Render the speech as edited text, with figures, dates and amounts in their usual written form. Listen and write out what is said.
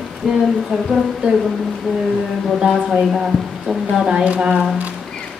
지금 걸그룹들 분들보다 저희가 좀 더 나이가